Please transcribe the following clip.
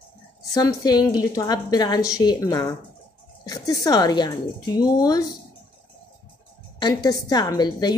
something لتعبر عن شيء ما، اختصار يعني. To use أن تستعمل the.